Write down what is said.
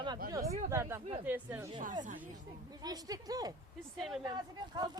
Ama biliyorsun sütlerden patatesleri. Biz içtik de. Hiç sevmem.